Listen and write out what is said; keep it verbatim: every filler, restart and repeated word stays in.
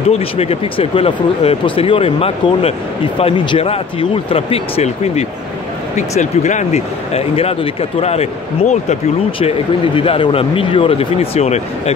dodici megapixel quella eh, posteriore, ma con i famigerati ultra pixel, quindi pixel più grandi, eh, in grado di catturare molta più luce e quindi di dare una migliore definizione eh,